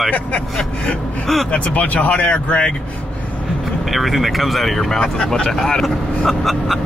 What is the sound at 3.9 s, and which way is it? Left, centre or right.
Speech, centre.